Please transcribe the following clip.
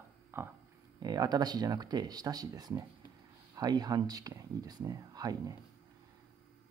新しいじゃなくて、親しいですね。廃藩置県。いいですね。はいね。